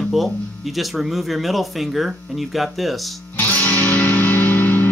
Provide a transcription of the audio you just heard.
Simple. You just remove your middle finger and you've got this.